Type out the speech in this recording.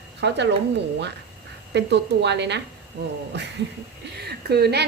เขาจะล้มหมูอะ เป็นตัวตัวๆเลยนะ โอ้ คือแน่